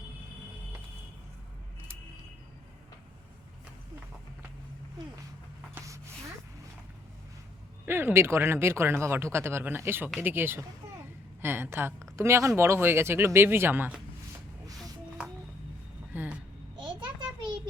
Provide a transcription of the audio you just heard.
বের করে না, বের করে না বাবা, ঢোকাতে পারবে না। এসো এদিকে এসো। হ্যাঁ থাক, তুমি এখন বড় হয়ে গেছে, এগুলো বেবি জামা। হ্যাঁ। এটা।